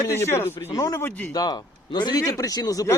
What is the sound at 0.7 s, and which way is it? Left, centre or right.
Speech, left.